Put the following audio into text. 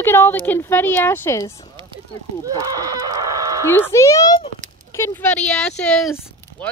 Look at all the confetti ashes. You see them? Confetti ashes.